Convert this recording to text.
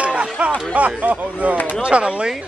Oh no. You trying to lean?